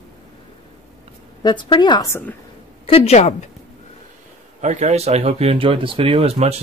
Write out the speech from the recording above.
That's pretty awesome. Good job. Alright guys, I hope you enjoyed this video as much